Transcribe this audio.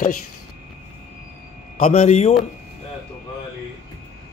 كشف. قمريون. لا تغالي.